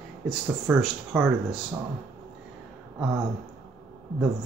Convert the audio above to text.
It's the first part of this song. The